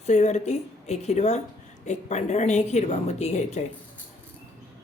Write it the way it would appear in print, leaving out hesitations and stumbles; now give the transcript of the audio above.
सुईवरती एक हिरवा, एक पांढरा आणि एक हिरवा मोती घ्यायचा आहे.